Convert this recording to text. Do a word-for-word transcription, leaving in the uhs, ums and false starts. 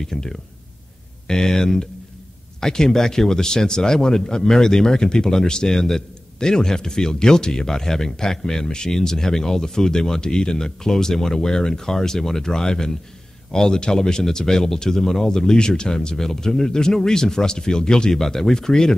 We can do. And I came back here with a sense that I wanted the American people to understand that they don't have to feel guilty about having Pac-Man machines and having all the food they want to eat and the clothes they want to wear and cars they want to drive and all the television that's available to them and all the leisure times available to them. There's no reason for us to feel guilty about that. We've created